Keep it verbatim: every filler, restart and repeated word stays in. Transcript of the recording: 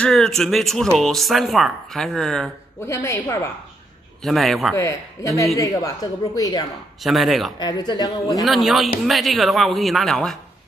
是准备出手三块还是？我先卖一块吧。先卖一块。对，我先卖这个吧，这个不是贵一点吗？先卖这个。哎，对，这两个我。那你要卖这个的话，我给你拿两万。